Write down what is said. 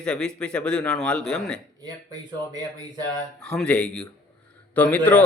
20 પૈસા બધું નાણું હાલતું એમ ને? 1 પૈસો, 2 પૈસા. સમજાઈ ગયું. તો મિત્રો.